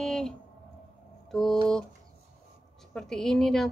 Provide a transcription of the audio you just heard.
Tuh, seperti ini dalam.